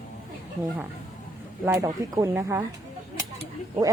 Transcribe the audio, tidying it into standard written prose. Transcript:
นี่ค่ะ ลายดอกพิกุลนะคะ